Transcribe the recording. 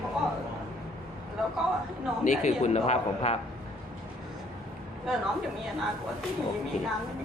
แล้วก็ให้น้อง นี่คือคุณภาพของภาพ แล้วน้องจะมีอนาคตที่ดีมีงานที่